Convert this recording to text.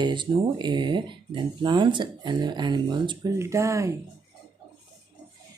There is no air, then plants and animals will die.